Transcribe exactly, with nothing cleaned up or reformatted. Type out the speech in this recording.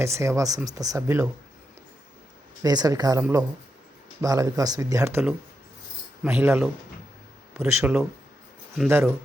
సేవా సంస్థ సభ్యులు వేసవి కాలంలో బాల వికాస్ విద్యార్థులు, మహిళలు, పురుషులు అందరూ.